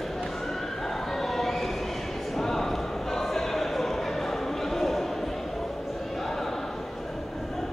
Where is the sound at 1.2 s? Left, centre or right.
Centre.